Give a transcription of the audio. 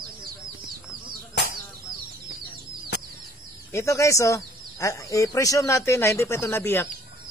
Ito guys, oh, i-presume natin na hindi pa ito nabiyak.